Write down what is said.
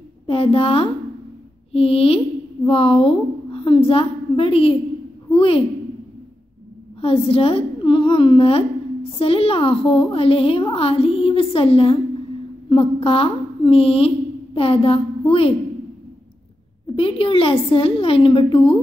पैदा, हे वाओ हमज़ा बढ़िए हुए। हज़रत मोहम्मद सल्लल्लाहु अलैहि वसल्लम मक्का में पैदा हुए। Repeat your lesson, line number 2.